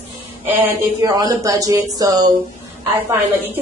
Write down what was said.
And if you're on a budget, so I find that you can